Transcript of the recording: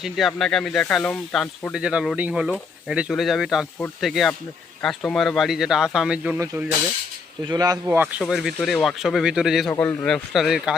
মেশিনটি আপনাকে আমি দেখালাম, ট্রান্সপোর্টে যেটা লোডিং হলো, এটা চলে যাবে ট্রান্সপোর্ট থেকে আপনার কাস্টমার বাড়ি, যেটা আসামের জন্য চলে যাবে। তো চলে আসবো ওয়ার্কশপের ভিতরে। ওয়ার্কশপের ভিতরে যে সকল রোস্টারের কাজ।